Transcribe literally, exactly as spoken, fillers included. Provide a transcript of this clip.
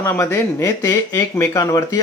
मध्ये नेते एकमेकांवरती.